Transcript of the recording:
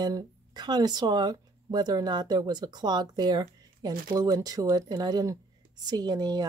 And kind of saw whether or not there was a clog there and blew into it, and I didn't see any.